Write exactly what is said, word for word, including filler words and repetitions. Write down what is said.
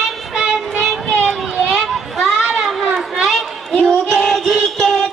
करने के लिए आ रहा है। यूकेजी के।